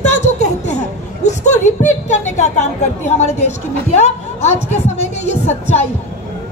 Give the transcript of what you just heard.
जो कहते हैं उसको रिपीट करने का काम करती है हमारे देश की मीडिया। आज के समय में ये सच्चाई है।